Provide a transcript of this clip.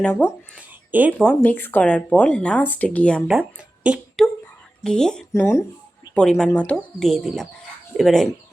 নেব। এরপর মিক্স করার পর লাস্টে গিয়ে আমরা একটু গিয়ে নুন পরিমাণ মতো দিয়ে দিলাম। এবারে।